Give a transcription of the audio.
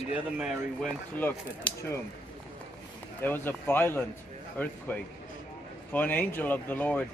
The other Mary went to look at the tomb. There was a violent earthquake, for an angel of the Lord